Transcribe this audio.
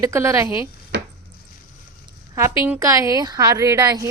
Colour आहे, हा pink आहे, हा रेड आहे.